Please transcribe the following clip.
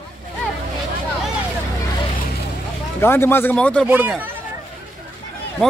காந்தி மாசுக்கு முகத்தில் போடுங்க.